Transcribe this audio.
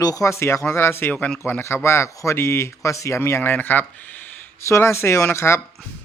ดูข้อเสียของโซลาร์เซลล์กันก่อนนะครับ ว่าข้อดีข้อเสียมีอย่างไรนะครับ โซลาร์เซลล์นะครับ